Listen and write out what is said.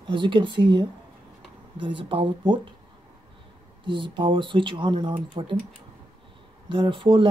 As you can see here, there is a power port. This is a power switch on and on button. There are four.